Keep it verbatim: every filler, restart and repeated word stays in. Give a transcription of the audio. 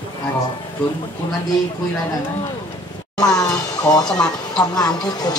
คุณคุณวันดีคุยอะไรหน่อยไหม มาขอสมัครทำงานที่กลุ่ม